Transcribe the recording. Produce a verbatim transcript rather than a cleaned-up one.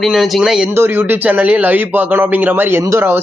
அப்படின்னு நினைச்சீங்கன்னா எந்த ஒரு யூடியூப் சேனல்லையும் லைவ் பார்க்கணும் அப்படிங்கிற மாதிரி எந்த ஒரு அவசியம்.